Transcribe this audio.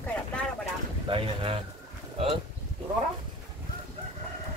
Cây đập đá đâu mà đập. Đây nè. Ừ, chỗ đó đó.